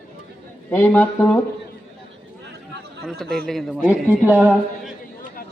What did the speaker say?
এই মাত্র হলুদটা দেখলে কিন্তু একটি প্লেয়ার।